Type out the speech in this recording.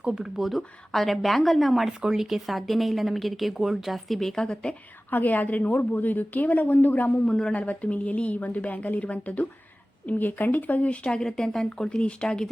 ಮಾಡಿಸ್ಕೊಬಿಡ್ಬೋದು. ಆದರೆ ಬ್ಯಾಂಗಲ್ನ ಮಾಡಿಸ್ಕೊಳ್ಳಿಕ್ಕೆ ಸಾಧ್ಯನೇ ಇಲ್ಲ ನಮಗೆ, ಇದಕ್ಕೆ ಗೋಲ್ಡ್ ಜಾಸ್ತಿ ಬೇಕಾಗುತ್ತೆ. ಹಾಗೆ ಆದರೆ ನೋಡ್ಬೋದು, ಇದು ಕೇವಲ 1 ಗ್ರಾಮು 340 ಮಿಲಿಯಲ್ಲಿ ಈ ಒಂದು ಬ್ಯಾಂಗಲ್ ಇರುವಂಥದ್ದು. ನಿಮಗೆ ಖಂಡಿತವಾಗಿಯೂ ಇಷ್ಟ ಆಗಿರುತ್ತೆ ಅಂತ ಅಂದ್ಕೊಳ್ತೀನಿ. ಇಷ್ಟ ಆಗಿದ್ರೆ.